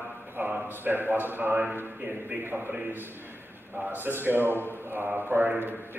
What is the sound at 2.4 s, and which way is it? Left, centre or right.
Speech, right.